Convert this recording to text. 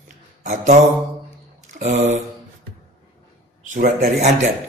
Atau surat dari adat.